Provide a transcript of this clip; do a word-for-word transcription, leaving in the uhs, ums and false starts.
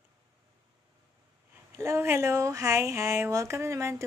Hello, hello! Hi, hi! Welcome na naman to